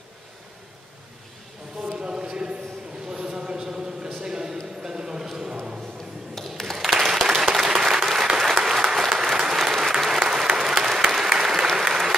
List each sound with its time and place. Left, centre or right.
1.9 s a sound: right
6.6 s applause: centre
6.9 s applause: centre